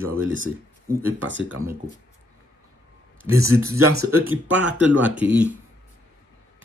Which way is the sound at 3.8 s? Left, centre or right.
Right.